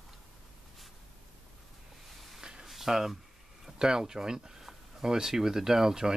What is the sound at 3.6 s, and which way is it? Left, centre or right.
Speech, centre.